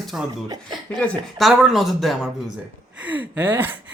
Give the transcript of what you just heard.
দূর, ঠিক আছে, তারপরে নজর দেয় আমার ভিউজে। হ্যাঁ।